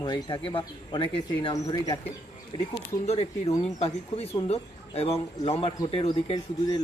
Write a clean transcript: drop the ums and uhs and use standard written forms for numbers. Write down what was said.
হয়েই থাকে বা অনেকে সেই নাম ধরেই ডাকে। এটি খুব সুন্দর একটি রঙিন পাখি, খুবই সুন্দর এবং লম্বা ঠোঁটের অধিকারী। শুধু যে